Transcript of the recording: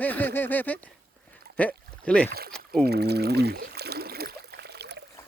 Phe, phe, phe, phe, phe. Phe, chale. Ui.